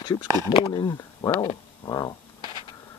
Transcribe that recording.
Tubes, good morning. Well.